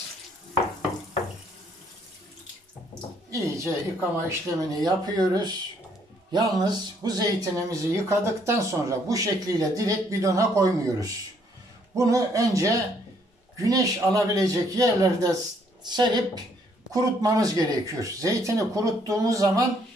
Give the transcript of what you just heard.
İyice yıkama işlemini yapıyoruz. Yalnız bu zeytinimizi yıkadıktan sonra bu şekliyle direkt bidona koymuyoruz. Bunu önce güneş alabilecek yerlerde serip kurutmamız gerekiyor. Zeytini kuruttuğumuz zaman